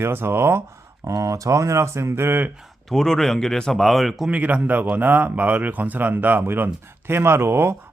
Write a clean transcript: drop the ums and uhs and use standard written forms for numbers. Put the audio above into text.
되어서 저학년 학생들 도로를 연결해서 마을 꾸미기를 한다거나 마을을 건설한다 뭐 이런 테마로.